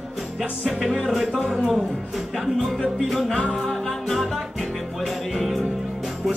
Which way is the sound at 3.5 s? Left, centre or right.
Centre.